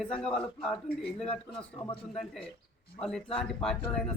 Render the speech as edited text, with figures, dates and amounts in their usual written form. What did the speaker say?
నిజంగా వాళ్ళు ప్లాట్ ఉంది, ఇల్లు కట్టుకున్న స్తోమత ఉందంటే వాళ్ళు ఎట్లాంటి పార్టీలైనా.